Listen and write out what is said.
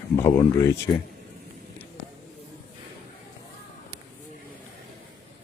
ভবন রয়েছে।